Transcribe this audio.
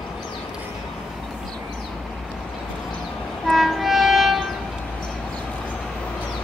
(no speech)